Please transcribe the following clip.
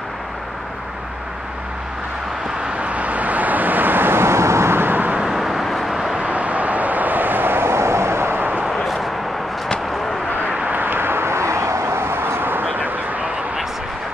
Right down here. Oh, nice.